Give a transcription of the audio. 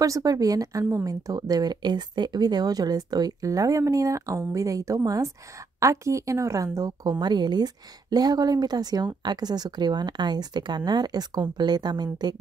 Súper bien al momento de ver este video. Yo les doy la bienvenida a un videito más aquí en Ahorrando con Marielis. Les hago la invitación a que se suscriban a este canal, es completamente